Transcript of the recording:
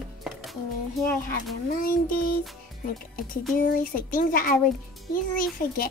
And then here I have reminders, like a to-do list, like things that I would easily forget.